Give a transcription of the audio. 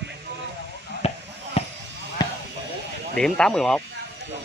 Điểm 8-11.